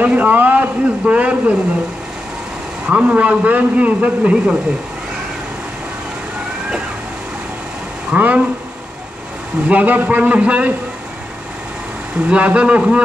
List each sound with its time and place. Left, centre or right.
0.0 s a man's voice: right
2.9 s a man's voice: right
8.1 s a man's voice: right
9.7 s a man's voice: right
12.3 s a man's voice: centre